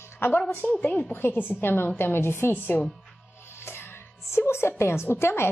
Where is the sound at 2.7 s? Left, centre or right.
Left.